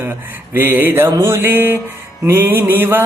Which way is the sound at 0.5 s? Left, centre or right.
Right.